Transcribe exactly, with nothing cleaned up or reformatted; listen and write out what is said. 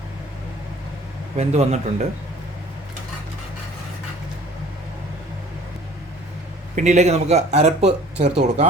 വെന്ത് വന്നിട്ടുണ്ട്. പിണ്ടിയിലേക്ക് നമുക്ക് അരപ്പ് ചേർത്ത് കൊടുക്കാം.